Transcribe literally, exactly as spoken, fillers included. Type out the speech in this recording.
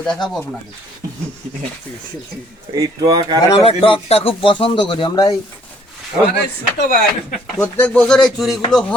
দেখাবো আপনাকে। এই টক আর কারণ আমরা টকটা খুব পছন্দ করি। আমরা এই ছোট ভাই প্রত্যেক বছর এই চুরিগুলো।